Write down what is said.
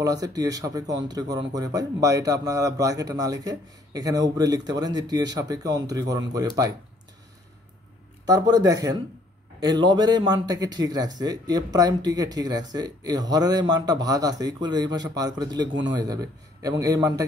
বলা আছে টি এর সাপেক্ষে অন্তরীকরণ করে পাই, বা এটা আপনারা ব্র্যাকেটে না লিখে এখানে উপরে লিখতে পারেন যে টি এর সাপেক্ষে অন্তরীকরণ করে পাই। তারপরে দেখেন এই লবের এই মানটাকে ঠিক রাখছে, এ প্রাইম টিকে ঠিক রাখছে, এই হরের এই মানটা ভাগ আছে, ইকুয়াল এই পাশে পার করে দিলে গুণ হয়ে যাবে এবং এই মানটাকে।